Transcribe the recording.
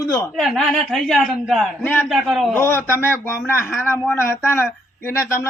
દો. એટલે ના ના, થઈ જાય તમતાર, શું ચિંતા કરો? જો તમે ગામના હાના મોન હતા ને, એટલે તમને.